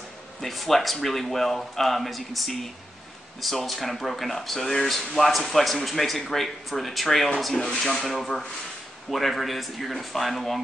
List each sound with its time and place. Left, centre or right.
0.4 s speech: centre
8.1 s speech: centre